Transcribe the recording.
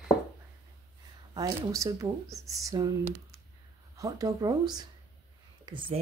I also bought some hot dog rolls because